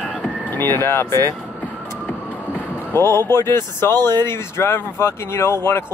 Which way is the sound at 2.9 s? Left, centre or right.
Left.